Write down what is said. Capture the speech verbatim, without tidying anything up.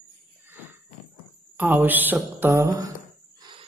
आवश्यकता।